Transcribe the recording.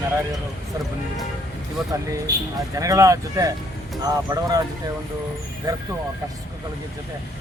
ನರಹರಿಯವರು sir ಬಂದಿದ್ದರು. ಇವತ್ತು ಅಲ್ಲಿ ಆ ಜನಗಳ ಜೊತೆ, ಆ ಬಡವರ ಜೊತೆ ಒಂದು ಬೆರೆತು, ಅವ್ರ ಕಷ್ಟ ಸುಖಗಳ ಜೊತೆ.